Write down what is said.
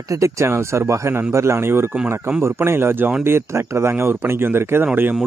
Tractor Tech channel சார்பாக நண்பர்கள் அனைவருக்கும் வணக்கம். விற்பனையில் John Deere tractor தாங்க விற்பனைக்கு வந்திருக்கு. இதனுடைய முழு